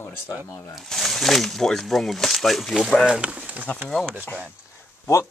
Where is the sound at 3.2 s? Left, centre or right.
Right.